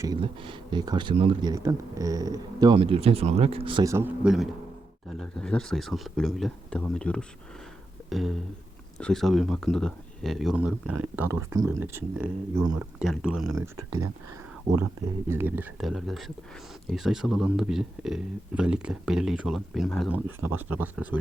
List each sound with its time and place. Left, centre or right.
0.0 s a man's voice: centre
15.3 s speech: centre